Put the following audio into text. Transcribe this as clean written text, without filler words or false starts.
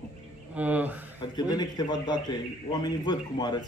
Adică dă-ne câteva date, oamenii văd cum arăți.